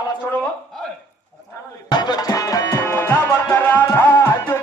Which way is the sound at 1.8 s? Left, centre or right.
Left.